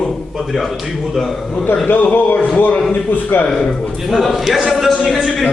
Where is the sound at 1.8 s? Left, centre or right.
Left.